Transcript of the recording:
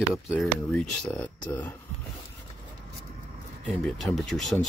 Get up there and reach that ambient temperature sensor.